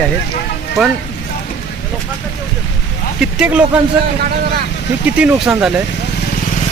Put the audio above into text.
आहेत, पण कित्येक लोकांचं हे किती नुकसान झालं आहे.